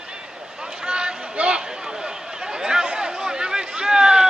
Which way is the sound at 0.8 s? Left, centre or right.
Right.